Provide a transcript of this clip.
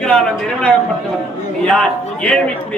அந்த இறைவனாகப்பட்டவன் நீ யார்? ஏழ்மைக்குரிய.